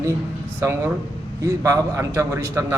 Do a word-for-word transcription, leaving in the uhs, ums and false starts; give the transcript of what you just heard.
समोर ही बाब आमच्या वरिष्ठांना.